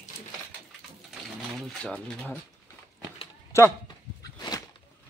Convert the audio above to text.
नल चालू है। चल।